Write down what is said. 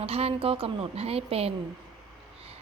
ท่านก็กำหนดให้เป็น